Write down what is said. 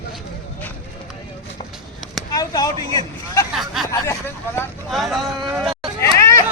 Out, out, ingin.